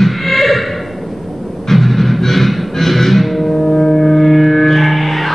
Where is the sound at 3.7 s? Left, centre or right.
Left.